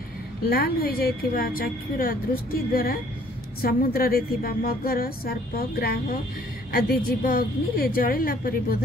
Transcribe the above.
ଲାଲ ହୋଇଯାଇଥିବା ଚକ୍ଷୁର ଦୃଷ୍ଟି ଦ୍ୱାରା ସମୁଦ୍ରରେ ଥିବା ମଗର, ସର୍ପ, ଗ୍ରାହ ଆଦି ଜୀବ ଅଗ୍ନିରେ ଜଳିଲା ପରି ବୋଧ।